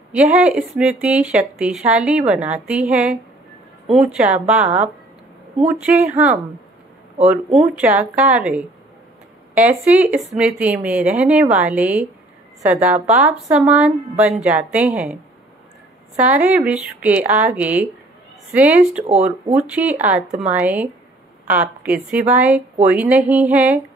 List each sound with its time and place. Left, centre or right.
0.1 s speech: centre
4.6 s speech: right
5.7 s speech: centre
9.7 s speech: centre
16.2 s speech: centre
19.0 s speech: right
19.7 s speech: centre